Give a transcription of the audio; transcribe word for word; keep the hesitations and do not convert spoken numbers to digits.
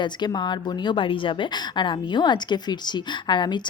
আজকে মা আর বোনিও বাড়ি যাবে, আর আমিও আজকে ফিরছি। আর আমি।